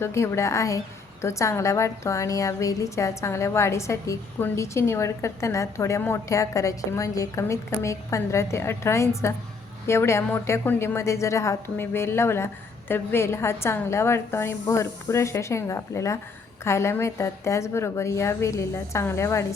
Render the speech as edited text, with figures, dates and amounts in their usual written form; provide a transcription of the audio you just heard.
जो घेवडा आहे तो चांगला वाढतो आणि या वेलीच्या चांगल्या वाढीसाठी कुंडीची निवड करताना थोड्या मोठ्या आकाराची, म्हणजे कमीत कमी एक 15 ते 18 इंच एवढ्या मोठ्या कुंडीमध्ये जर हा तुम्ही वेल लावला तर वेल हा चांगला वाढतो आणि भरपूर अशा शेंगा आपल्याला खायला मिळतात. त्याचबरोबर या वेलीला चांगल्या वाढीसाठी.